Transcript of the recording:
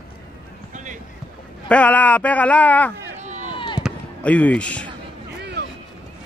Pégala, pégala. Ay, uy.